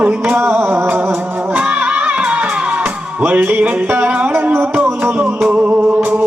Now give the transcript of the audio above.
ഞാൻ വള്ളി വെട്ടാനാണെന്ന് തോന്നുന്നു.